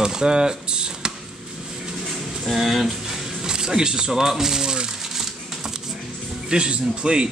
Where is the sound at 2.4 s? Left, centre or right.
Centre.